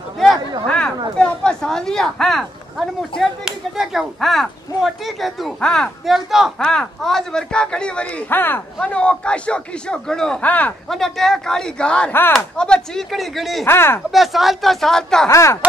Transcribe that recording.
देख। हाँ। अबे आपा सालिया। हाँ। अने मु सेठ की कटे केવું? हाँ। मोटी के तू। हाँ। देख तो। हाँ। आज वरका घणी वरी। हाँ। अने ओ काशो खीशो घणो। हाँ। अने टे काली गार। हाँ। अबे चीकणी घणी। हाँ। अबे सालता सालता। हाँ।